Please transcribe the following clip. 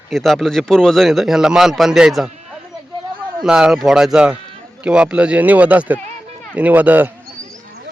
इथं आपलं जे पूर्वजन येतं ह्यांना मानपान द्यायचा, नारळ फोडायचा किंवा आपलं जे निवद असतात ते निवद.